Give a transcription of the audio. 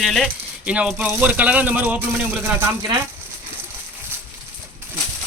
இன்னும் அப்புறம் ஒவ்வொரு கலரும் இந்த மாதிரி ஓப்பன் பண்ணி உங்களுக்கு நான் காமிக்கிறேன்.